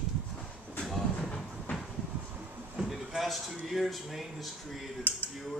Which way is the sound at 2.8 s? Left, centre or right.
Right.